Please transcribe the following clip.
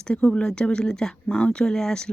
খুব লজ্জা পেয়েছিল, যা মাও চলে আসলো।